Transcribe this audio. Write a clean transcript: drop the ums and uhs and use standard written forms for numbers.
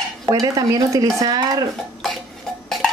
Puede también utilizar